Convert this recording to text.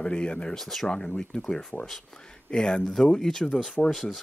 And there's the strong and weak nuclear force. And though each of those forces